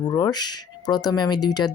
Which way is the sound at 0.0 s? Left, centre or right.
Centre.